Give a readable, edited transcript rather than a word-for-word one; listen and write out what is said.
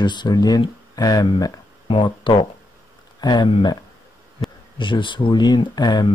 Je souligne M. Moto. M. Je souligne M.